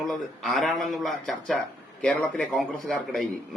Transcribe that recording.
ആരാണെന്നുള്ള ചർച്ച കേരളത്തിലെ കോൺഗ്രസുകാർക്കിടയിൽ.